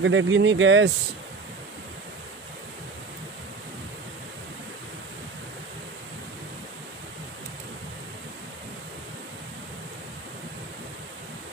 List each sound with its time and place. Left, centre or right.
0.0 s speech: right